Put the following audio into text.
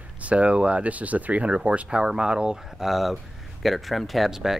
So this is the 300 horsepower model. Got our trim tabs back.